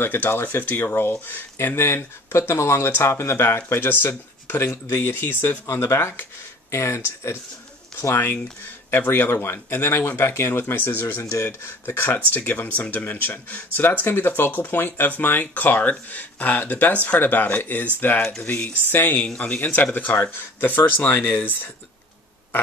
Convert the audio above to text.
Like $1.50 a roll, and then put them along the top and the back by just putting the adhesive on the back and applying every other one. And then I went back in with my scissors and did the cuts to give them some dimension. So that's going to be the focal point of my card. The best part about it is that the saying on the inside of the card, the first line is,